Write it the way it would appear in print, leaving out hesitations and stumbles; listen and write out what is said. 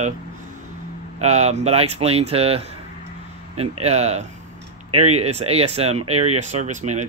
But I explained to an area, it's ASM, area service manager.